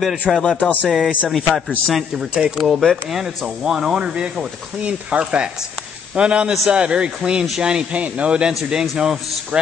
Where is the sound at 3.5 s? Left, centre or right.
Centre.